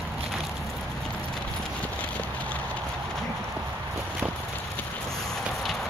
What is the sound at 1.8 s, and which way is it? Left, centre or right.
Clip-clop, centre.